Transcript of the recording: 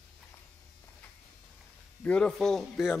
Beautiful BMW.